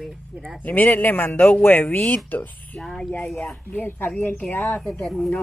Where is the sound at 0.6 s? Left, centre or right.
Left.